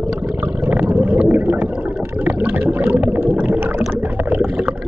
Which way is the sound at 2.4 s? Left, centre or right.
Right.